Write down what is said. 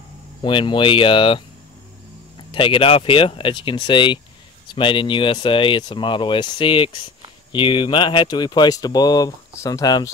When we take it off here, as you can see, it's made in USA. It's a Model S6. You might have to replace the bulb. Sometimes.